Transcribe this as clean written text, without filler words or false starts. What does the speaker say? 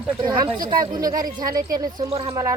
आमचं काय गुन्हेगारी झालंय त्याने समोर आम्हाला.